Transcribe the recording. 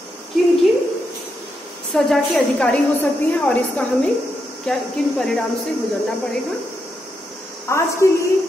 किन किन सजा के अधिकारी हो सकती हैं और इसका हमें क्या किन परिणाम से गुजरना पड़ेगा। आज के लिए।